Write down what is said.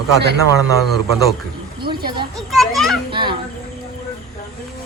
നമുക്ക് അതന്നെ വേണമെന്നാ നിർബന്ധം ഒക്കെ. നീ കുടിച്ചോക്ക. ആ.